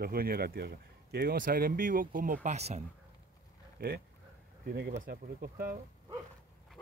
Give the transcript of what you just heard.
Los dueños de la tierra. Y ahí vamos a ver en vivo cómo pasan. Tienen que pasar por el costado.